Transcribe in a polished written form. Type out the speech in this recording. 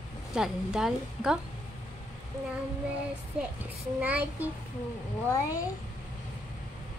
Dale, dale, go. Number 694.